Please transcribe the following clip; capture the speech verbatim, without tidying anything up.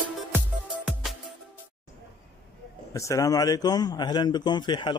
السلام عليكم، أهلا بكم في حلقة.